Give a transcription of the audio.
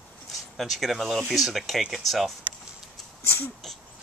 Why don't you get him a little piece of the cake itself?